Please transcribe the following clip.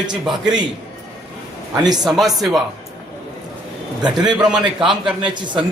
भाकरी आणि समाजसेवा, घटनेप्रमाणे काम करण्याची संधी.